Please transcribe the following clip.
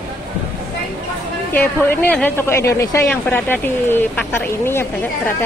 Oke, Bu, ini adalah toko Indonesia yang berada di pasar ini, yang berada